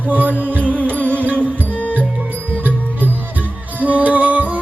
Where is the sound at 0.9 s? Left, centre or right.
Left.